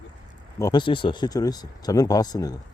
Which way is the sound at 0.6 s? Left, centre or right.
Centre.